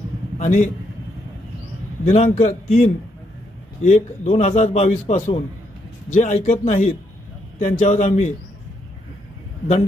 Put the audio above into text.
आणि दिनांक 3/1/2022पासून जे ऐकत नाहीत त्यांच्यावर आम्ही दंड.